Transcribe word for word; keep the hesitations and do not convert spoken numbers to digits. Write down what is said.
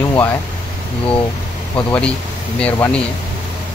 हुआ है, वो बहुत बड़ी मेहरबानी है।